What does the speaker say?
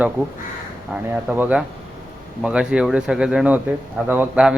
टाकू. आणि आता बघा, मगाशी एवढे सगळेजण होते, आता फक्त आम्ही.